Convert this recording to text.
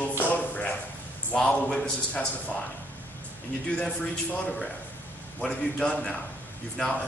Photograph while the witness is testifying. And you do that for each photograph. What have you done now? You've now